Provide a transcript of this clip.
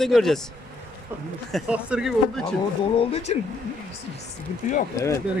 Göreceğiz. Hasır gibi olduğu için. Abi o dolu olduğu için sıkıntı yok. Evet.